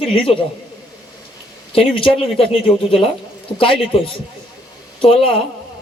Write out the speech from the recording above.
लिहित होता. त्यांनी विचारलं विकासनी देवदूताला, तू काय लिहितोयस? तो.